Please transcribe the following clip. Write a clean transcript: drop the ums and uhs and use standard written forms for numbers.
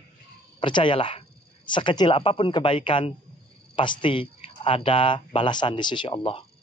Percayalah, sekecil apapun kebaikan, pasti ada balasan di sisi Allah.